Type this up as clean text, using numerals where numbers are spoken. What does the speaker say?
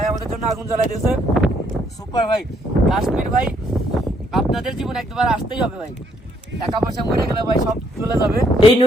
আমাদের জন্য আগুন জ্বালাই দিয়েছে। সুপার ভাই, কাশ্মীর ভাই আপনাদের জীবন একবার আসতেই হবে ভাই। টাকা পয়সা মরে গেলে ভাই সব চলে যাবে। এই।